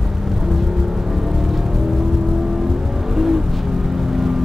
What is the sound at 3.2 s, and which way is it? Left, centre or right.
Music, centre.